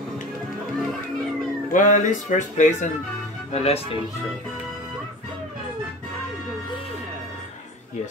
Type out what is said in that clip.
Well, at least first place in the last stage, so. Yes.